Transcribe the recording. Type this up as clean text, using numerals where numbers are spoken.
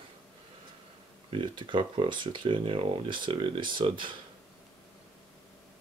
Vidjeti kakvo je osvjetljenje, ovdje se vidi sad.